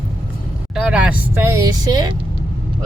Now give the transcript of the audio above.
রাস্তায় এসে।